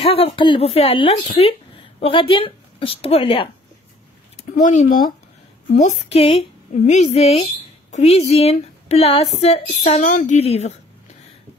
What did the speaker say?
غنقلبوا فيها على l'intrus وغادي نشطبوا عليها. Monument، mosquée، musée، cuisine، place، salon du livre.